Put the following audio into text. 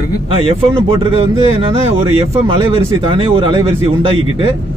எஃப்எம்னு போட்டிருக்கிறது வந்து என்னன்னா, ஒரு எஃப்எம் அலைவரிசை தானே ஒரு அலைவரிசையை உண்டாக்கிக்கிட்டு.